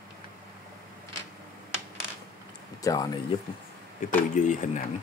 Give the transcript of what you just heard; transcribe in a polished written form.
Trò này giúp cái tư duy hình ảnh.